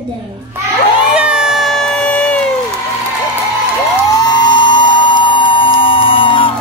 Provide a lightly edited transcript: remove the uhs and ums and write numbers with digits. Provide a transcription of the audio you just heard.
Day.